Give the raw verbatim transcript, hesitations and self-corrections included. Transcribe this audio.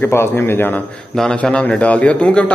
के पास नहीं हमने जाना। दाना शाना हमने डाल दिया। तू क्यों?